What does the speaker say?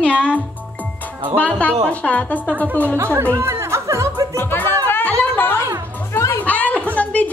Niya. Bata pa siya, tapos natutulog siya late. Alam mo? Ay, alam ng.